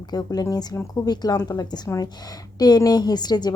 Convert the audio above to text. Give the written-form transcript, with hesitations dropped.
কোলে নিয়েছিলাম, খুবই ক্লান্ত লাগতেছে, মানে টেনে হিসড়ে যে।